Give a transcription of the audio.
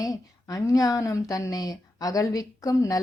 அஞ்ஞானம் தன்னை அகல்விக்கும்.